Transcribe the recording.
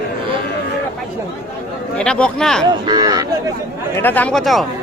এটা বকনা, এটা দাম কত?